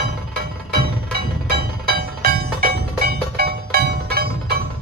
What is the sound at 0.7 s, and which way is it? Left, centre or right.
Music, right.